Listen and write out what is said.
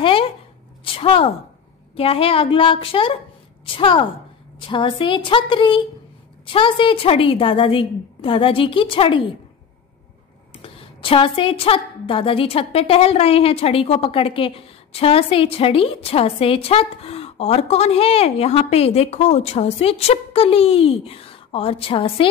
है छ। क्या है अगला अक्षर? छ। छ से छतरी, छ से छड़ी, दादाजी की छड़ी। छ से छत, दादाजी छत पे टहल रहे हैं छड़ी को पकड़ के। छ से छड़ी, छ से छत। और कौन है यहाँ पे? देखो, छ से छिपकली और छ से।